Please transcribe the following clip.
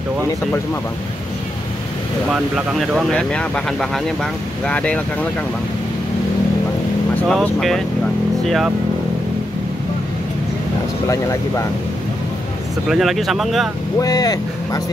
Doang ini tebal semua, Bang. Cuman belakangnya doang ya. Lemnya, bahan-bahannya, Bang, nggak ada yang lekang-lekang, Bang. Masih bagus semua, Bang. Siap. Nah, sebelahnya lagi, Bang. Sebelahnya lagi sama nggak? Weh, pasti.